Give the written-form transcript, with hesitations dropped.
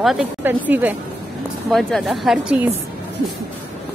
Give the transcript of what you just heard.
बहुत एक्सपेंसिव है, बहुत ज़्यादा हर चीज़।